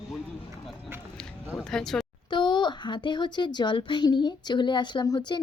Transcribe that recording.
কোথায় চলে? তো হাতে হচ্ছে জলপাই নিয়ে চলে আসলাম হচ্ছে।